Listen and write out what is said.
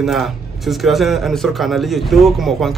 Nada, suscríbanse a nuestro canal de YouTube como Juan.